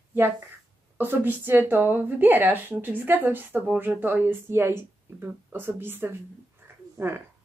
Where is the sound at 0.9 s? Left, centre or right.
Right.